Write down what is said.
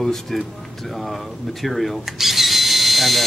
Posted material, and